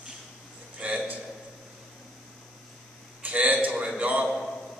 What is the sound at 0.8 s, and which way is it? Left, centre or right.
Speech, right.